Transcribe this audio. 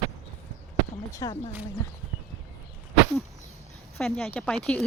ธรรมชาติมากเลยนะ แฟนใหญ่จะไปที่อื่น